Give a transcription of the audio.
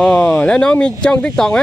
แล้วน้องมีช่อง TikTok ไหม?